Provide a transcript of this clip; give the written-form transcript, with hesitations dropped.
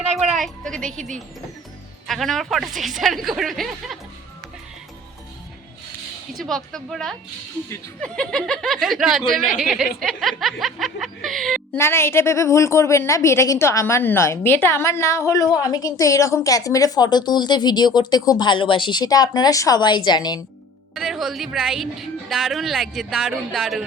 একবার আয়, তোকে দেখিয়ে দিই। এখন আমার ফটো সেকশন করবে। কিছু বক্তব্য রাখ। লজ্জা পেয়ে গেছে। না না, এটা ভেবে ভুল করবেন না, বিয়েটা কিন্তু আমার নয়। বিয়েটা আমার না হলেও আমি কিন্তু এইরকম ক্যাচ মেরে ফটো তুলতে, ভিডিও করতে খুব ভালোবাসি, সেটা আপনারা সবাই জানেন। আমাদের হলদি ব্রাইড দারুণ লাগছে, দারুণ দারুণ।